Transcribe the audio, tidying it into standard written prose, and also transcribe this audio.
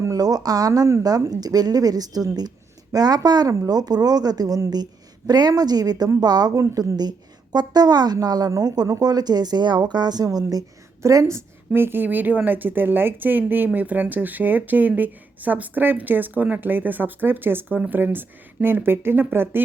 ఆనందం వెల్లివిరుస్తుంది. వ్యాపారంలో పురోగతి ఉంది. ప్రేమ జీవితం బాగుంటుంది. కొత్త వాహనాలను కొనుగోలు చేసే అవకాశం ఉంది. ఫ్రెండ్స్, మీకు ఈ వీడియో నచ్చితే లైక్ చేయండి, మీ ఫ్రెండ్స్కి షేర్ చేయండి. సబ్స్క్రైబ్ చేసుకున్నట్లయితే సబ్స్క్రైబ్ చేసుకోండి ఫ్రెండ్స్. నేను పెట్టిన ప్రతి